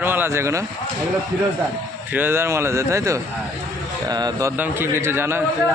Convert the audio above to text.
মাল আছে এখনো? এগুলো ফিরোজদার। ফিরোজদার মাল আছে, তাই তো? দরদাম কি কিছু জানা?